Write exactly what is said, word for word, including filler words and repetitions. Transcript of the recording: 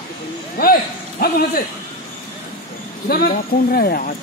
भाग वहां से। इधर कौन रहा है यार?